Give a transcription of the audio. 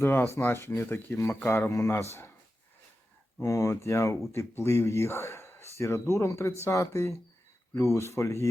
Оснащені таким макаром у нас. От, я утеплив їх стиродуром 30, плюс фольги.